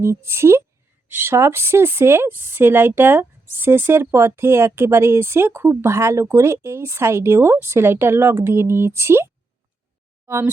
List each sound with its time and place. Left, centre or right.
0.0 s a woman's voice: right